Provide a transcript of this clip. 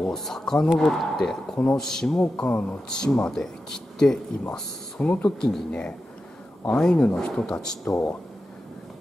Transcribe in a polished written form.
を遡ってこの下川の地まで来ています。その時にね、アイヌの人たちと。